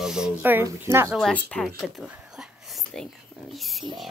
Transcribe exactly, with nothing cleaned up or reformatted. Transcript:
Or not the last pack, but the last thing. Let me see.